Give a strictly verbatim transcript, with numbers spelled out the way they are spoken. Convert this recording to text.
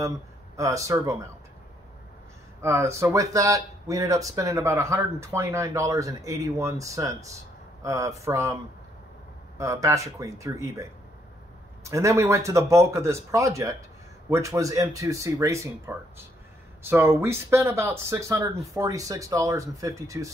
Uh, servo mount. Uh, so with that, we ended up spending about a hundred twenty-nine dollars and eighty-one cents uh, from uh, Basherqueen through eBay. And then we went to the bulk of this project, which was M two C Racing Parts. So we spent about six hundred forty-six dollars and fifty-two cents.